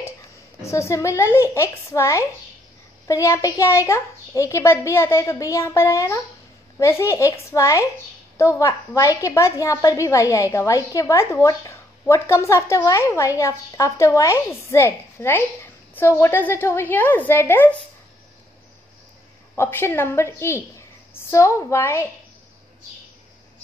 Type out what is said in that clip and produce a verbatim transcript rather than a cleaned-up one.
So similarly X Y, फिर यहाँ पे क्या आएगा, ए के बाद बी आता है तो बी यहाँ पर आया ना, वैसे ही एक्स वाई, तो वाई के बाद यहाँ पर भी वाई आएगा, वाई के बाद what what comes after Y, Y after Y Z, right. So what is it over here, Z is option number E. So Y.